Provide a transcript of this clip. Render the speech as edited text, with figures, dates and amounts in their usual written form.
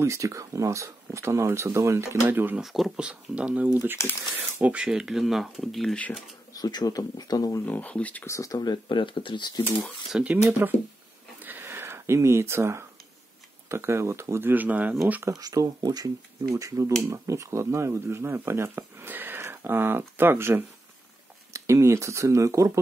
Хлыстик у нас устанавливается довольно-таки надежно в корпус данной удочки. Общая длина удилища с учетом установленного хлыстика составляет порядка 32 сантиметров. Имеется такая вот выдвижная ножка, что очень и очень удобно. Ну, складная, выдвижная, понятно. Также имеется цельной корпус.